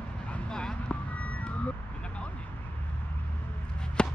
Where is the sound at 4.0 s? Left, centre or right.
Centre.